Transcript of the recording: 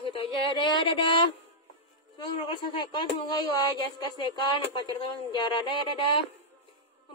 Gitu aja, dadah ya, dadah. Semoga selesaikan, semoga you aja SKSDK, pacar teman sejarah, dadah ya, dadah.